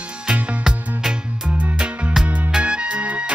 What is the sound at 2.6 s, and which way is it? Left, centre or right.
Music, right.